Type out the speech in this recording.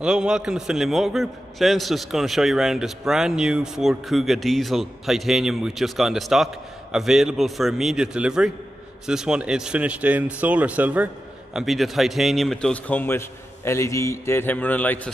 Hello and welcome to Findlay Motor Group. Today I'm just going to show you around this brand new Ford Kuga diesel titanium we've just got into stock, available for immediate delivery. So this one is finished in solar silver, and be the titanium, it does come with LED daytime running lights.